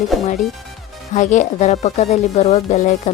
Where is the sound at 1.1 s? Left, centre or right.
Centre.